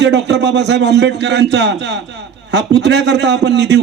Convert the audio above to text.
Doctor Babasaheb आंबेडकरांचा हा पुतळ्याकरता आपण निधी.